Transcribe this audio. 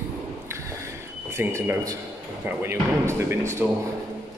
The thing to note about when you're going to the Binstall